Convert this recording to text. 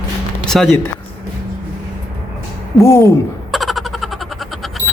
Sajid. Boom.